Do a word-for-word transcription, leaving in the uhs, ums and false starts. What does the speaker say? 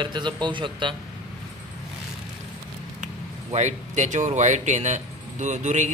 तर त्याचं पाहू शकता, व्हाईट, त्याच्यावर व्हाईट आहे ना, दु दुरेगी.